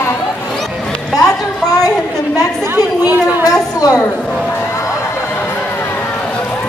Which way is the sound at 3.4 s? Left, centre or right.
Left.